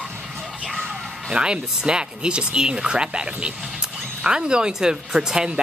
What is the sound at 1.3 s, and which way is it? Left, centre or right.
Speech, right.